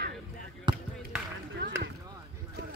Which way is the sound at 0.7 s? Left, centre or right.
Centre.